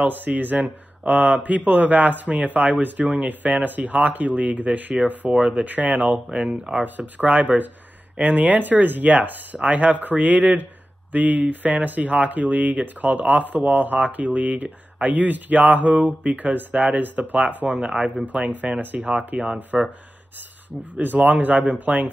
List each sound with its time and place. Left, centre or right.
0.0 s speech: right
5.3 s speech: centre
5.6 s speech: right
6.3 s speech: right
6.8 s speech: right
17.7 s speech: right
18.1 s speech: right
19.1 s speech: right
20.9 s speech: right